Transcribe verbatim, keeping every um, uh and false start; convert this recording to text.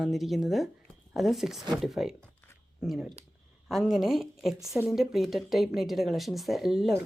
വന്നിരിക്കുന്നത്. അത് six forty five ഇങ്ങനെ വരും. അങ്ങനെ എക്സലിന്റെ പ്ലീറ്റഡ് ടൈപ്പ് നൈറ്റിയുടെ കളക്ഷൻസ് എല്ലാവർക്കും.